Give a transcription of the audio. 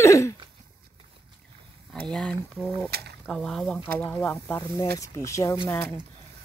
Ayan po, kawawang kawawa ang farmers, fisherman.